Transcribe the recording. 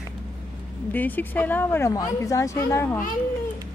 Değişik şeyler var ama. Güzel şeyler var.